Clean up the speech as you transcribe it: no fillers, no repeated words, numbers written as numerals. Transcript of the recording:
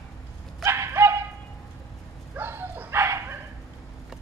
(no speech)